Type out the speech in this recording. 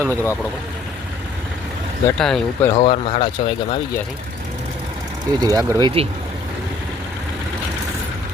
મિત્રો, આપણો પણ બેઠા અહીં ઉપર. સવારમાં 6:30 વાગ્યામાં આવી ગયા છે. ધીરે ધીરે આગળ વધી.